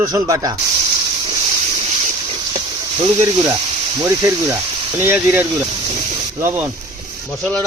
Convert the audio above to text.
রসুন বাটা, হলুদের গুঁড়া, মরিচের গুঁড়া, ধনিয়া জিরার গুঁড়া, লবণ। মশলাটা।